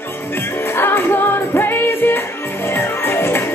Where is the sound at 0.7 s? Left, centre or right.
Left.